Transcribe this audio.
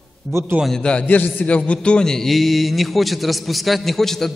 Бутоне, да, держит себя в бутоне и не хочет распускать, не хочет.